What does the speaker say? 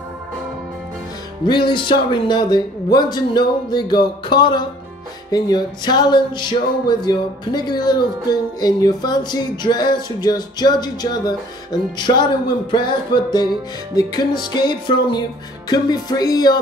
Really sorry now they want to know they got caught up in your talent show with your pernickety little thing in your fancy dress, who just judge each other and try to impress, but they couldn't escape from you, couldn't be free of.